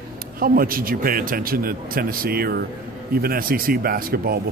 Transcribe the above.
How much did you pay attention to Tennessee or even SEC basketball?